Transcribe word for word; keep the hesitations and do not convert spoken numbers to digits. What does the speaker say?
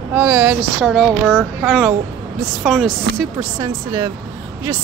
Okay, I just start over. I don't know. This phone is super sensitive. You just